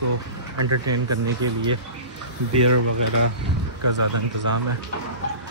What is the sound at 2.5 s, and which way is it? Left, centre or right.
Speech, right.